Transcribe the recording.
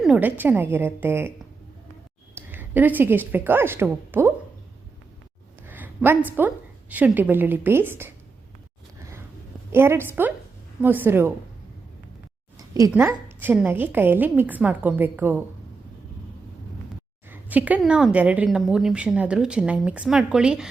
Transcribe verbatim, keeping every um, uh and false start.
ನೋಡೋದು ಚೆನ್ನಾಗಿರುತ್ತೆ. ರುಚಿಗೆ ಎಷ್ಟು ಬೇಕೋ ಅಷ್ಟು ಉಪ್ಪು, ಒಂದು ಸ್ಪೂನ್ ಶುಂಠಿ ಬೆಳ್ಳುಳ್ಳಿ ಪೇಸ್ಟ್, ಎರಡು ಸ್ಪೂನ್ ಮೊಸರು. ಇದನ್ನ ಚೆನ್ನಾಗಿ ಕೈಯಲ್ಲಿ ಮಿಕ್ಸ್ ಮಾಡ್ಕೊಬೇಕು. ಚಿಕನ್ನ ಒಂದು ಎರಡರಿಂದ ಮೂರು ನಿಮಿಷನಾದರೂ ಚೆನ್ನಾಗಿ ಮಿಕ್ಸ್ ಮಾಡ್ಕೊಳ್ಳಿ.